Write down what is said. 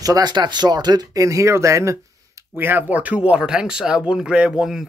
So that's that sorted. In here then, we have our two water tanks, one grey, one